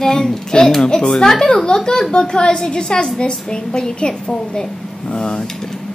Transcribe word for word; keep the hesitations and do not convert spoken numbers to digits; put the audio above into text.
Then it, it's not gonna look good because it just has this thing, but you can't fold it. Ah, okay.